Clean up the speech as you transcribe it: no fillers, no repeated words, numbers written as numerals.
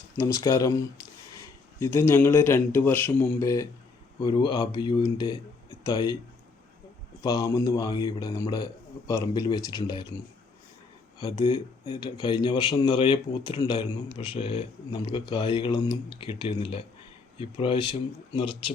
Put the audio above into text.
നമസ്കാരം. ഇത് ഞങ്ങൾ 2 വർഷം മുമ്പേ ഒരു അബിയുവിന്റെ തൈ ഫാമിൽ നിന്ന് വാങ്ങി ഇവിടെ നമ്മുടെ പറമ്പിൽ വെച്ചിട്ടുണ്ടായിരുന്നു. അത് കഴിഞ്ഞ വർഷം നിറയെ പൂത്തിട്ടുണ്ടായിരുന്നു. പക്ഷേ നമുക്ക് കായ്കളൊന്നും കിട്ടിയിരുന്നില്ല. ഇപ്രാവശ്യം നിറച്ച്.